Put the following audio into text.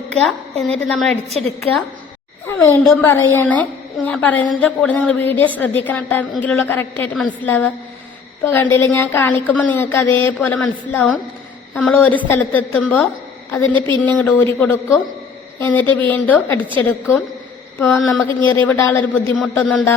എന്നിട്ട് നമ്മൾ അടിച്ചെടുക്കുക. ഞാൻ വീണ്ടും പറയാണ്, ഞാൻ പറയുന്നതിന്റെ കൂടെ നിങ്ങൾ വീഡിയോ ശ്രദ്ധിക്കണം കേട്ടോ, എങ്കിലുള്ള കറക്റ്റായിട്ട് മനസ്സിലാവുക. ഇപ്പോൾ കണ്ടില്ലേ, ഞാൻ കാണിക്കുമ്പോൾ നിങ്ങൾക്ക് അതേപോലെ മനസ്സിലാവും. നമ്മൾ ഒരു സ്ഥലത്തെത്തുമ്പോൾ അതിന്റെ പിന്നിങ്ങോട്ട് ഊരി കൊടുക്കും, എന്നിട്ട് വീണ്ടും അടിച്ചെടുക്കും. അപ്പോൾ നമുക്ക് ഞെറിവിടാനുള്ളൊരു ബുദ്ധിമുട്ടൊന്നും ഉണ്ടാവില്ല.